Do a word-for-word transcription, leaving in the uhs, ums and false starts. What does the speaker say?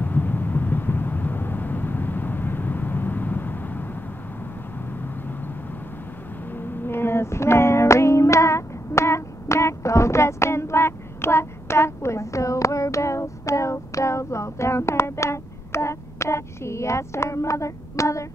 Miss Mary Mack, Mack, Mack, all dressed in black, black, black, with silver bells, bells, bells all down her back, back, back. She asked her mother, mother.